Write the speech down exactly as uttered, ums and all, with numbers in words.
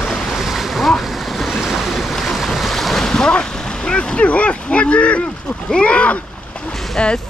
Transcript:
Прости, Господи!